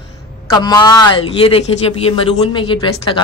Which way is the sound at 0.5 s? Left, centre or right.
Centre.